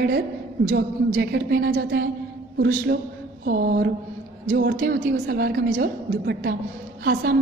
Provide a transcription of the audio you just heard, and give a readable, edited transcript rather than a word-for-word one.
Jacket पहना जाता है पुरुष लोग, और जो औरतें होती हैं वो सलवार कमीज और दुपट्टा। आसाम।